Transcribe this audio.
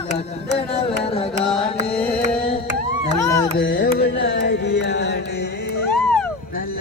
കത്തണ വിറകാണ്, നല്ല വേവുള്ള അരിയാണ്. നല്ല.